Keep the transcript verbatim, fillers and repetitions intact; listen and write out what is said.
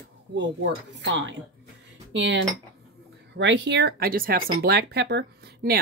will work fine. And right here, I just have some black pepper. Now,